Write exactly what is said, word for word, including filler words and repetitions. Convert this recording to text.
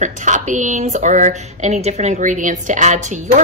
Toppings or any different ingredients to add to your